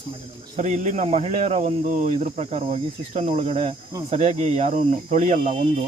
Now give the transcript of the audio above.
Sir, ಇಲ್ಲಿನ ಮಹಿಳೆಯರ ಒಂದು ಇದ್ರ ಪ್ರಕಾರವಾಗಿ ಸಿಸ್ಟಮ್ ಒಳಗಡೆ ಸರಿಯಾಗಿ ಯಾರೂ ತೊಳೆಯಲ್ಲ ಒಂದು.